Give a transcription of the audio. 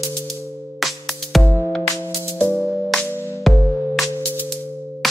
(no speech)